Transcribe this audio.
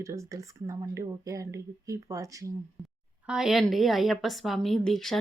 ఈరోజు తెలుసుకుందామండి. ఓకే అండి, keep watching. Hi అండి. అయ్యప్ప స్వామి దీక్ష.